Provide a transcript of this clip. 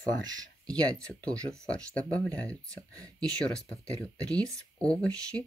Фарш. Яйца тоже в фарш добавляются. Еще раз повторю, рис, овощи.